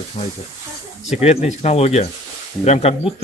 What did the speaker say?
Смотрите. Секретная технология. Прям как будто.